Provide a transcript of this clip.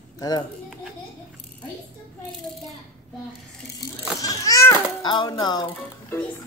Ano? Are you still playing with that box? Oh no.